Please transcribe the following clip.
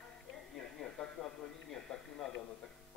Нет, нет, так на одной, нет, так не надо, она так.